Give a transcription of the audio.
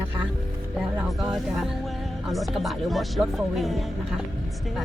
นะคะ แล้วเราก็จะ เอารถกระบะหรือรถ four wheel เนี่ยนะคะ